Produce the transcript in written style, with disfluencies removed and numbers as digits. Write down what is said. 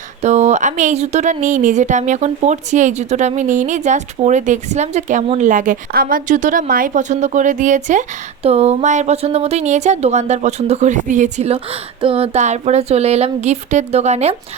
তো আমি এই জুতোটা নিইনি, যেটা আমি এখন পরছি এই জুতোটা আমি নিইনি, জাস্ট পরে দেখছিলাম যে কেমন লাগে। আমার জুতোটা মাই পছন্দ করে দিয়েছে, তো মায়ের পছন্দ মতোই নিয়েছে, আর দোকানদার পছন্দ করে দিয়েছিল। তো তারপরে চলে এলাম গিফটের দোকানে।